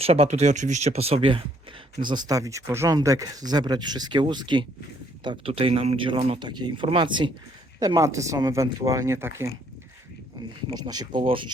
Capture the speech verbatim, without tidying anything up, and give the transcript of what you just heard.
Trzeba tutaj oczywiście po sobie zostawić porządek, zebrać wszystkie łuski. Tak, tutaj nam udzielono takiej informacji. Te maty są ewentualnie takie, mm, można się położyć.